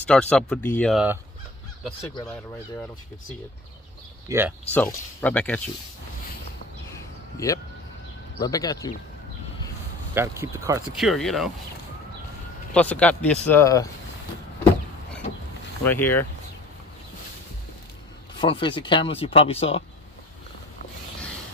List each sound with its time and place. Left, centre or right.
0.0 s speech: centre
2.2 s speech: centre
4.3 s speech: centre
4.7 s speech: centre
6.9 s a sound: centre
8.4 s speech: centre
10.1 s speech: centre
11.0 s speech: centre
12.7 s speech: centre
15.8 s speech: centre
18.4 s speech: left